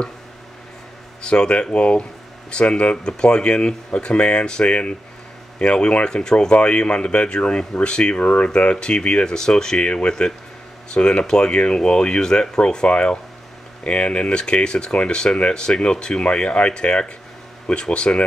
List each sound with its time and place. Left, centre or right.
1.2 s speech: centre